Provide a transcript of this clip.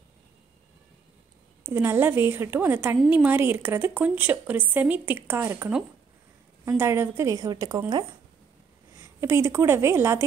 இது நல்லா வேகட்டும். அந்த தண்ணி மாதிரி இருக்கிறது கொஞ்சம் ஒரு செமி திக்காக இருக்கணும், அந்த அளவுக்கு வேக விட்டுக்கோங்க. இப்போ இது கூடவே எல்லாத்தையும்